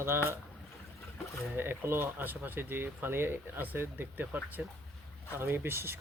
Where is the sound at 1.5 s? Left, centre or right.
Right.